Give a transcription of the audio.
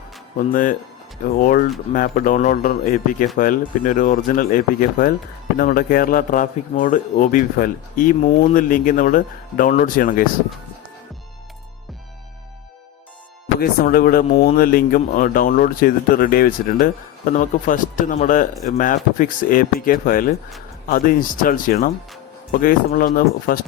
ഒന്ന് old map downloader APK file, പിന്നെ ഒരു original APK file, പിന്നെ നമ്മുടെ Kerala traffic mode OBB file. ഈ മൂന്ന് ലിങ്ക് നമ്മൾ ഡൗൺലോഡ് ചെയ്യണം ഗൈസ്. അപ്പോൾ ഗൈസ്, നമ്മുടെ ഇവിടെ മൂന്ന് ലിങ്കും ഡൗൺലോഡ് ചെയ്തിട്ട് റെഡിയായി വെച്ചിട്ടുണ്ട്. അപ്പോൾ നമുക്ക് ഫസ്റ്റ് നമ്മുടെ മാപ്പ് fix APK file അത് ഇൻസ്റ്റാൾ ചെയ്യണം. അപ്പോൾ ഗൈസ്, നമ്മളൊന്ന് ഫസ്റ്റ്